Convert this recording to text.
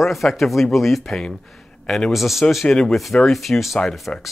Effectively relieve pain, and it was associated with very few side effects.